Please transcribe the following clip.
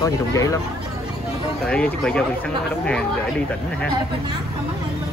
Có nhiều thùng giấy lắm. Để chuẩn bị cho việc săn đóng hàng gửi đi tỉnh này ha.